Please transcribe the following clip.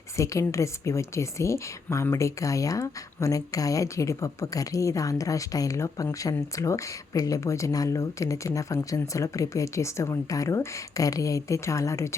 Second recipe వచ్చేసి మామిడికాయ మునక్కాయ జీడిపప్పు కర్రీ. ఇది ఆంధ్ర స్టైల్లో ఫంక్షన్స్లో, పెళ్లి భోజనాలు, చిన్న చిన్న ఫంక్షన్స్లో ప్రిపేర్ చేస్తూ ఉంటారు. కర్రీ అయితే చాలా రుచి.